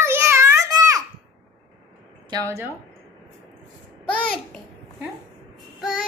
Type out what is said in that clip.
ये आम है। क्या हो जाओ? बर्ड। हैं?